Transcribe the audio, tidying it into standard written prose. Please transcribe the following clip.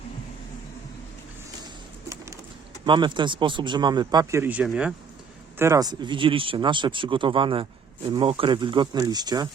Mamy w ten sposób, że mamy papier i ziemię. Teraz widzieliście nasze przygotowane mokre, wilgotne liście.